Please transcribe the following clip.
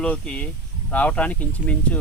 లోకి రావటానికి ఇంచుమించు.